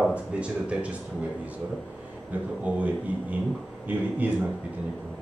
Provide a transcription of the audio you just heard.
Gde će da teče struja izvora. Dakle, ovo je I in ili I znak pitanja.